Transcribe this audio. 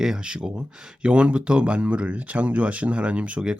하시고 영원부터 만물을 창조하신 하나님 속에.